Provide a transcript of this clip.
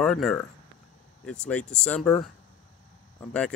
Gardner. It's late December. I'm back.